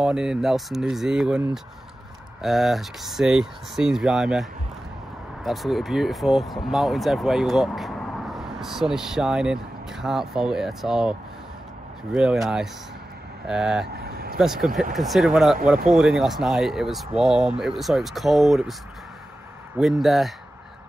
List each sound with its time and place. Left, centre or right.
0.0 s speech: centre
13.9 s vehicle: right
14.4 s speech: centre
19.8 s speech: centre